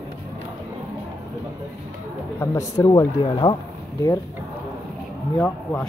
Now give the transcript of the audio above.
اما السروال ديالها داير 110.